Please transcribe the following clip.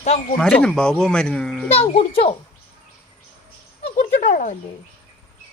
മരുന്നും ബോബോ മരുന്ന്. ഇതാ കുടിച്ചോ, കുടിച്ചിട്ടുള്ളതല്ലേ?